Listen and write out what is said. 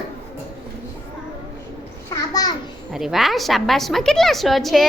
શાબાશ. અરે વાહ, શાબાશમાં કેટલા શ છે?